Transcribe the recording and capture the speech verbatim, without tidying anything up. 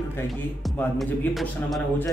उठाएगी बाद में जब ये पोर्शन हमारा हो जाए।